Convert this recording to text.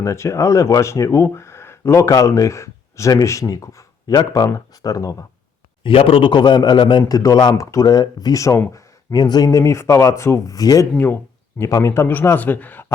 Internecie, ale właśnie u lokalnych rzemieślników, jak pan z Tarnowa. Ja produkowałem elementy do lamp, które wiszą m.in. w pałacu w Wiedniu, nie pamiętam już nazwy.